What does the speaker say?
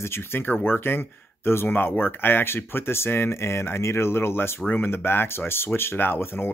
That you think are working, those will not work. I actually put this in and I needed a little less room in the back, so I switched it out with an old